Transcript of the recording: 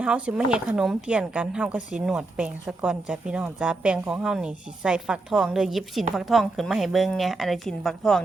เฮาสิมาเฮ็ดขนมเทียนกัน เฮาก็สินวดแป้งซะก่อนจ้ะพี่น้องจ้า แป้งของเฮานี่สิใส่ฟักทองเด้อ หยิบชิ้นฟักทองขึ้นมาให้เบิ่งแหน่ อันนี้ชิ้นฟักทอง